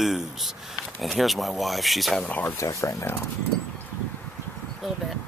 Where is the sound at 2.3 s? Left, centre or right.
Left.